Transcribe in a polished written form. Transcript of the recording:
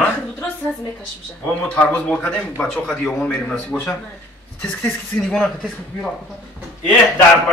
Будро сразу мекашимша. Бо мо тарбуз бор кардем, бачаҳо хади ёвон мерим, насиб боша. Тез, тез, тез, нигоҳ накун, тез биё. Эҳ, дар.